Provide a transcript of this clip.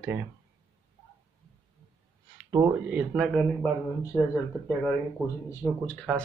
हैं। तो इतना करने के बाद में हम सीधा चलते क्या करेंगे, कुछ इसमें कुछ खास।